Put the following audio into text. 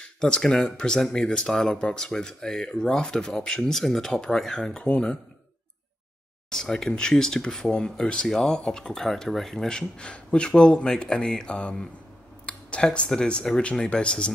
That's going to present me this dialog box with a raft of options in the top right-hand corner. So I can choose to perform OCR, optical character recognition, which will make any text that is originally based as an